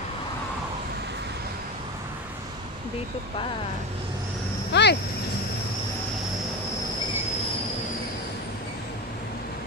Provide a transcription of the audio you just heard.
Dito pa. Ay!